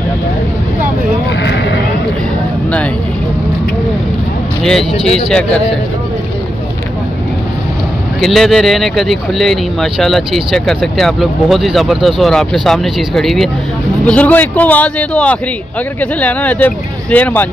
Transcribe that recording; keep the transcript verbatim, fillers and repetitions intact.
नहीं, ये जी चीज़ चेक कर सकते, किले दे रहे ने, कभी खुले ही नहीं। माशाल्लाह, चीज़ चेक कर सकते हैं आप लोग, बहुत ही ज़बरदस्त और आपके सामने चीज़ खड़ी हुई है। बुजुर्गों, एक आवाज़ दे दो आखिरी, अगर किसी लेना है तो सेन बन।